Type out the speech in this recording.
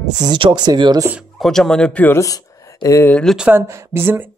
Sizi çok seviyoruz. Kocaman öpüyoruz. Lütfen bizim